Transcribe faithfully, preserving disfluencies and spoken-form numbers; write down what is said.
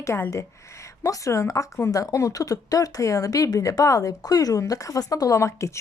Geldi. Masura'nın aklından onu tutup dört ayağını birbirine bağlayıp kuyruğunu da kafasına dolamak geçiyor.